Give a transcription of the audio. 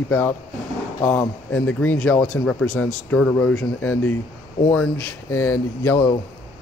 Out. And the green gelatin represents dirt erosion, and the orange and yellow